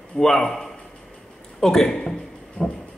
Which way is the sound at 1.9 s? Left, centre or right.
Centre.